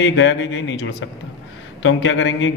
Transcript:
ये गया गई गई नहीं जुड़ सकता। तो हम क्या करेंगे?